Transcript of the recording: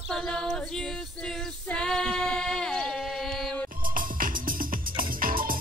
Buffaloes used to say.